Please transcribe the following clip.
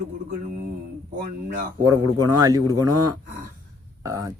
கொடுக்கணும் போகணும்ல. உரம் கொடுக்கணும், அள்ளி கொடுக்கணும். ஆ.